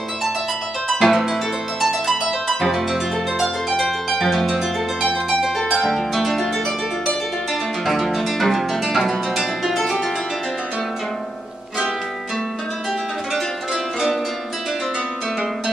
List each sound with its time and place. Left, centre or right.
0.9 s harp: centre
3.7 s harp: centre
7.8 s music: centre